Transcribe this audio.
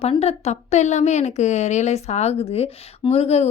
பண்ணுற தப்பு எல்லாமே எனக்கு ரியலைஸ் ஆகுது. முருகர்.